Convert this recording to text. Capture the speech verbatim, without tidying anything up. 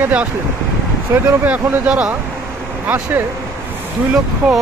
আসলেন। সৌদি আরবে এখন যারা আসে দুই লক্ষ।